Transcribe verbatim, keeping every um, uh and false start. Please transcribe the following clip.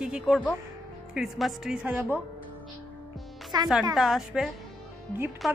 কি কি করব? ক্রিসমাস ট্রি সাজাবো, সান্টা আসবে, গিফট পাবে।